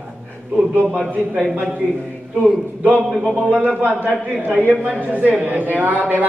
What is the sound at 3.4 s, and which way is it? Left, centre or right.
Speech, right.